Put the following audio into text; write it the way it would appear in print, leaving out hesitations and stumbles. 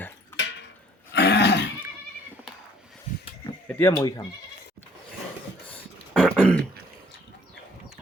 এতিয়া মই খাম।